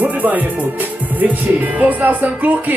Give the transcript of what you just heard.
Hudba je put, Větší. Poznal jsem kluky.